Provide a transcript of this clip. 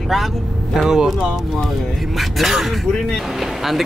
Aku. Yang apa? Burine. Anti.